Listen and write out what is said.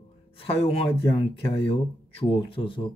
사용하지 않게 하여 주옵소서.